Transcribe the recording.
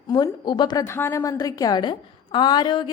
മുൻ ഉപപ്രധാനമന്ത്രിക്കാണ് ആരോഗ്യ.